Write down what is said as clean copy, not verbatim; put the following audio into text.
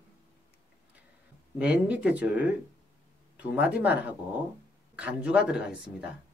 맨 밑에 줄 두 마디만 하고 간주가 들어가 있습니다.